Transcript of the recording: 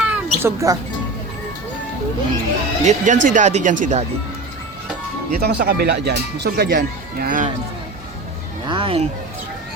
Usog ka. Diyan si Daddy, diyan si Daddy. Dito ka sa kabila dyan. Usog ka dyan. Yan. Yan.